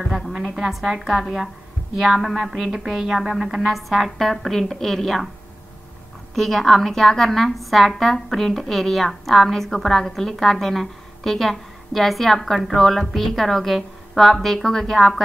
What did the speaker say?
तक मैंने इतना सेलेक्ट कर लिया। यहाँ पे मैं प्रिंट पे, यहाँ पे हमने करना है set print area, ठीक है। आपने क्या करना है, set print area, आपने इसके ऊपर आके क्लिक कर देना है, ठीक है। जैसे आप कंट्रोल P करोगे तो आप देखोगे कि आपका।